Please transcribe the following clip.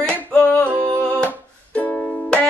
Repo.